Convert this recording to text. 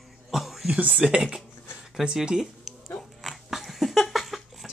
Oh, you're sick. Can I see your teeth? Nope.